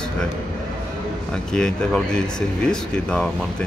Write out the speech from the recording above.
Aqui é intervalo de serviço, que dá manutenção.